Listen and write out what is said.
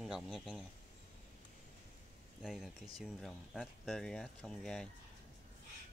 Rồng nha cả nhà. Đây là cây xương rồng Asterias không gai.